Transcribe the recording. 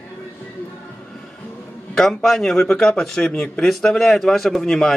Компания ВПК «Подшипник» представляет вашему вниманию.